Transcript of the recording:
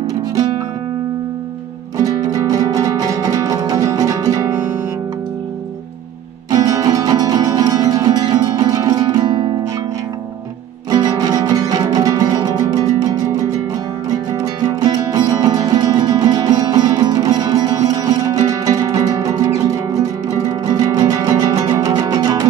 (no speech)